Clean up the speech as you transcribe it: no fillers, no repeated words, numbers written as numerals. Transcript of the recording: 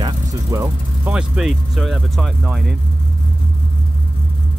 Apps as well. 5-speed, so it'll have a Type 9 in.